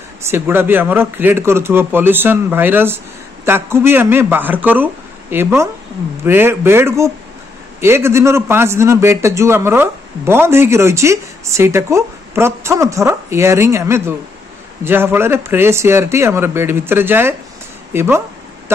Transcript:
ସେଗୁଡ଼ା ବି ଆମର କ୍ରିଏଟ୍ କରୁଥିବ ପଲ୍ୟୁସନ୍, ଭାଇରସ୍, ତାକୁ ବି ଆମେ ବାହାର କରୁ। ଏବଂ ବେଡ୍କୁ 1 ଦିନରୁ 5 ଦିନ ବେଡ୍ଟା ଯେଉଁ ଆମର ବନ୍ଦ ହେଇକି ରହିଛି, ସେଇଟାକୁ ପ୍ରଥମ ଥର ଏୟାରିଂ ଆମେ ଦେଉ, ଯାହାଫଳରେ ଫ୍ରେଶ୍ ଏୟାରଟି ଆମର ବେଡ୍ ଭିତରେ ଯାଏ ଏବଂ।